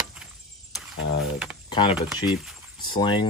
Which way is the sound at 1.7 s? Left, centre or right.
Centre.